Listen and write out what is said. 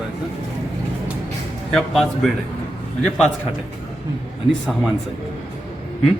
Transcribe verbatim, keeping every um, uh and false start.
ह्या पाच बेड आहेत, म्हणजे पाच खाट आहेत आणि सहा माणसं आहेत. हं?